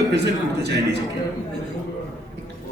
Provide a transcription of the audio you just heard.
Present করতে চায় নিজেকে।